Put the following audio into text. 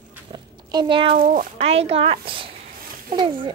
And now I got, what is it?